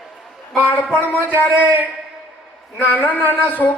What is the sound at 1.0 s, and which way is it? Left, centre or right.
Speech, left.